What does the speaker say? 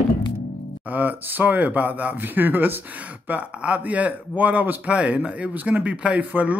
Sorry about that, viewers, but at the end, while I was playing, it was going to be played for a